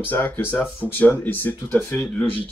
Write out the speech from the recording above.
Ça que ça fonctionne et c'est tout à fait logique.